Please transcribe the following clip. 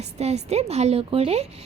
আস্তে আস্তে ভালো করে।